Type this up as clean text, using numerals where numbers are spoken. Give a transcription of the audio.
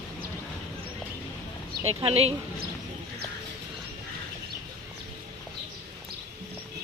এখানেই।